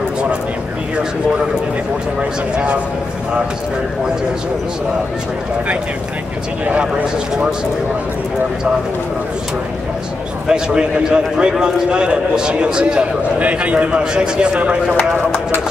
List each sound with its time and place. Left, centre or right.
2.5 s a man's voice: right
6.6 s a man's voice: right
10.5 s a man's voice: centre
13.4 s a man's voice: right